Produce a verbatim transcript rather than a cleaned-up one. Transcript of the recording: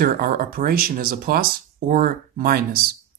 Our operation is a plus or minus.